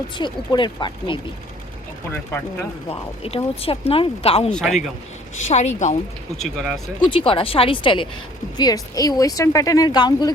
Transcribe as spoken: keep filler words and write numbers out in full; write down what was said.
হচ্ছে উপরের part maybe. উপরের পার্টটা। ওয়াও, এটা হচ্ছে আপনার gown. Sari gown. Sari gown. কুচি করা আছে। কুচি করা শাড়ি স্টাইলে। ভিউয়ার্স, এই ওয়েস্টার্ন প্যাটার্নের গাউনগুলো।